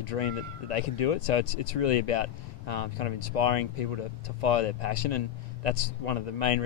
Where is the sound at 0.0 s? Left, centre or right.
Left.